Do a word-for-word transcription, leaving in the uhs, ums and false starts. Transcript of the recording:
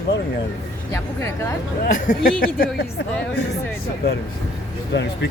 Var mı yani? Ya bugüne kadar iyi gidiyor yüzde, öyle söyleyeyim. Süpermiş. Süpermiş. Peki.